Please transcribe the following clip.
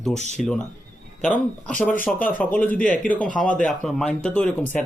দোষ ছিল না। কারণ আশেপাশে সকলে যদি একই রকম হাওয়া দেয়, আপনার মাইন্ডটা তো এরকম সেট।